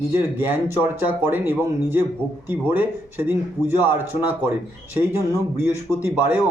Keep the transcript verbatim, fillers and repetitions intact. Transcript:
নিজের জ্ঞান চর্চা করেন এবং নিজে ভক্তি ভরে সেদিন পূজা অর্চনা করেন। সেই জন্য বৃহস্পতিবারেও।